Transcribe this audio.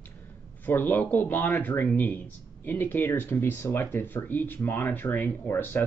For local monitoring needs, indicators can be selected for each monitoring or assessment.